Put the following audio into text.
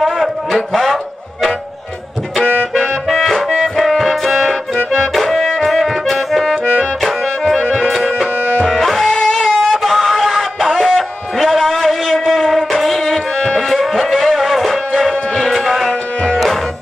लिखो। अरे बारात है लड़ाई गुरु की, लिख दो चिट्ठी में।